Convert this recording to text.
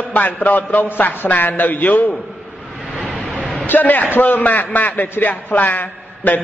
បានទ្រទ្រង់សាសនានៅយូរ។ ចុះអ្នកធ្វើម៉ាកម៉ាកដែលជ្រះថ្លាដែល